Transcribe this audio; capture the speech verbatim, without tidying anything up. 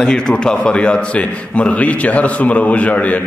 نہیں ټوټا فریاد سے۔ مرغۍ چې هر څومره وژاړي.